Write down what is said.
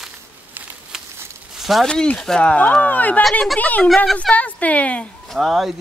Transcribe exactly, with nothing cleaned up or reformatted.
Sarita. ¡Uy, Valentín! Me asustaste. Ay,